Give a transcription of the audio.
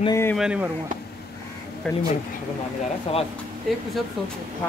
नहीं मैं नहीं मारूंगा, पहली मारूंगा। मारने जा रहा है सवाल। एक पुशअप 100।